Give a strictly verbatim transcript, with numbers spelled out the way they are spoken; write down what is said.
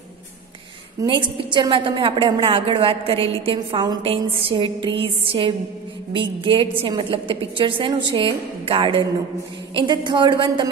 Next પિક્ચરમાં તમે આપણે હમણાં આગળ વાત કરેલી તેમ ફાઉન્ટેન્સ છે, ટ્રીઝ છે, બિગ ગેટ છે, મતલબ તે પિક્ચર શેનું છે? ગાર્ડનનું. In the third one તમે.